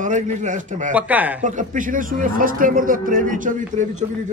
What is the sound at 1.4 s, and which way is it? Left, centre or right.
A man's voice, right.